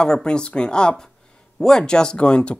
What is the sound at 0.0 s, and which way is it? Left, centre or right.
A woman's voice, centre.